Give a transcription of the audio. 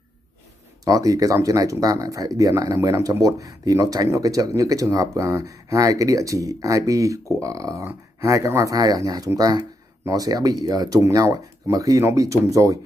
Đó, thì cái dòng trên này chúng ta lại phải điền lại là 15.1, thì nó tránh cho những cái trường hợp hai cái địa chỉ IP của hai cái wifi ở nhà chúng ta nó sẽ bị trùng nhau ấy. Mà khi nó bị trùng rồi.